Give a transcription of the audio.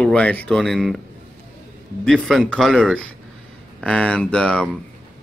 Rhinestone in different colors, and